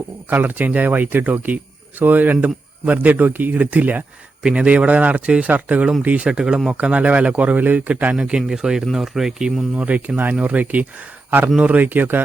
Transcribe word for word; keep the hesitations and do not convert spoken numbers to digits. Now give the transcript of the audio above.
Colour ചേഞ്ചായ white ഇട്ട് നോക്കി. So രണ്ടും വെറുതെ ഇട്ട് നോക്കി, എടുത്തില്ല. പിന്നെ ഇത് ഇവിടെ നിറച്ച് ഷർട്ടുകളും ടീഷർട്ടുകളും ഒക്കെ നല്ല വില കുറവിൽ കിട്ടാനൊക്കെ ഉണ്ട്. സോ ഇരുന്നൂറ് രൂപയ്ക്ക്, മുന്നൂറ് രൂപയ്ക്ക്, നാനൂറ് രൂപയ്ക്ക്, അറുന്നൂറ് രൂപയ്ക്കൊക്കെ.